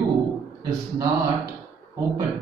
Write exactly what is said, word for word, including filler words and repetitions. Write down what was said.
U is not open.